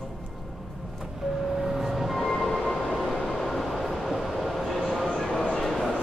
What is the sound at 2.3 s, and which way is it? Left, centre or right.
Train, centre.